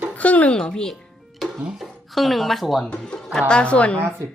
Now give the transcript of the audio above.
ครึ่งหนึ่งเหรอพี่ ครึ่งหนึ่งปะ ส่วน อัตราส่วน 50